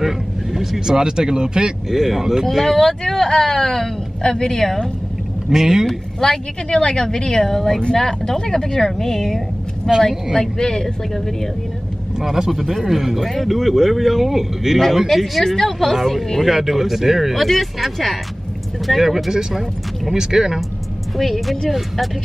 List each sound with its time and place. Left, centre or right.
0.0 s vehicle: centre
0.7 s speech: right
1.9 s speech: centre
2.4 s a woman's voice: centre
5.5 s speech: centre
6.2 s speech: centre
7.4 s a woman's voice: centre
10.4 s speech: left
12.2 s a man's voice: centre
15.4 s a woman's voice: centre
15.9 s a man's voice: centre
16.4 s speech: centre
17.4 s a man's voice: centre
21.2 s a man's voice: centre